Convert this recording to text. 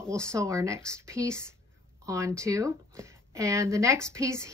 We'll sew our next piece onto. And the next piece